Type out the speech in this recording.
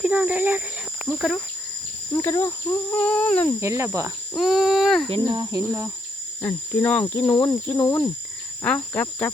พี่น้องได้แล้วได้แล้วมันกระดู มันกระดูนั่น เห็นแล้วบ่ เห็นบ่เห็นบ่ นั่นพี่น้องกินนูนกินนูนเอากลับจับ